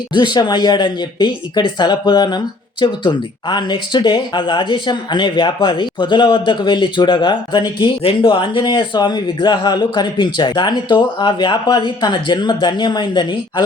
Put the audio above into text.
అదృశ్యమయ్యాడని చెప్పి ఇక్కడి స్థల పురాణం చెబుతుంది. ఆ నెక్స్ట్ డే ఆ రాజేశం అనే వ్యాపారి పొదల వద్దకు వెళ్లి చూడగా అతనికి రెండు ఆంజనేయ స్వామి విగ్రహాలు కనిపించాయి. దానితో ఆ వ్యాపారి తన జన్మ ధన్యమైందని.